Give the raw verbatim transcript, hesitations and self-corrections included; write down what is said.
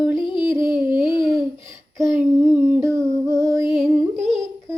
കുളിരേ കണ്ടുവോ എന്റെ.